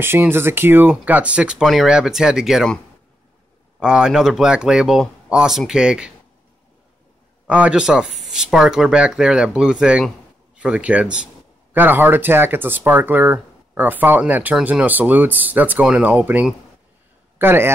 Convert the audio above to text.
Machines as a cue. Got 6 bunny rabbits, had to get them. Another black label. Awesome cake. Just a sparkler back there, that blue thing for the kids. Got a heart attack. It's a sparkler or a fountain that turns into a salutes. That's going in the opening. Got an